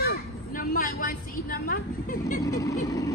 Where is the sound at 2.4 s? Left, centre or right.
Centre.